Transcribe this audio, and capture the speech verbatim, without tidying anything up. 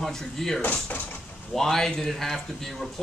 Hundred years, why did it have to be replaced?